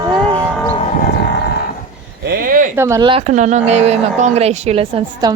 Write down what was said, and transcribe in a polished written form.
તમારા લાખનો નંગ આવ્યો એમાં કોંગ્રેચ્યુલેશન્સ.